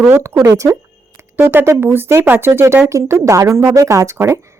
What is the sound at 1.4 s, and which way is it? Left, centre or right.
Speech, right.